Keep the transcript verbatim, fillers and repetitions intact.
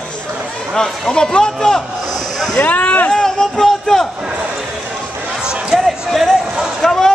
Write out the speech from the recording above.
Nou, allemaal platen! Yes! Yeah, allemaal platen! Get it, get it! Come on!